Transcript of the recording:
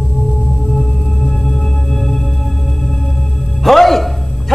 เฮ้ย